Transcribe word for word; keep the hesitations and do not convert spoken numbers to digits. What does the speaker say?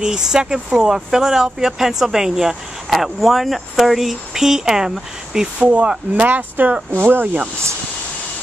Second floor, Philadelphia, Pennsylvania, at one thirty p m before Master Williams.